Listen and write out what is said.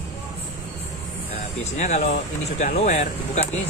Nah, biasanya kalau ini sudah lower, dibuka gini.